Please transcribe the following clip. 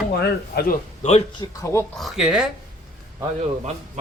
공간을 아주 널찍하고 크게 아주.